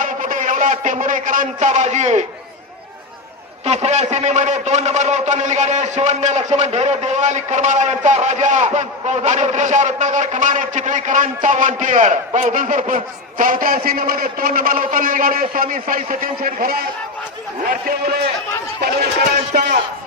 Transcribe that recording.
कुठे येवला टेंभुरेकरांचा बाजी. तिसऱ्या सीमेमध्ये 2 नंबरला उतरलेली गाडी आहे शिवन्या लक्ष्मण ढेरे देवळाली करमाळा यांचा राजा आणि त्रिशा रत्नाकर खमाने चितळीकरांचा वॉन्टेड. बावधन सरपंच. चौथ्या सीमेमध्ये 2 नंबरला उतरलेली गाडी आहे स्वामी साई सचिन शेठ घरात वरचे ओले पनवेलकरांचा.